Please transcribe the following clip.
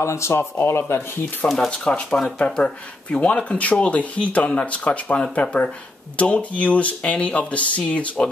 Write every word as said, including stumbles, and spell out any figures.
Balance off all of that heat from that Scotch bonnet pepper. If you want to control the heat on that Scotch bonnet pepper, don't use any of the seeds or